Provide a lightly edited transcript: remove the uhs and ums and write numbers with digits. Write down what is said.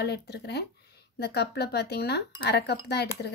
எடுத்துருக்கிறேன். இந்த கப்பில் பார்த்தீங்கன்னா அரை கப் தான் எடுத்துருக்கிறேன்.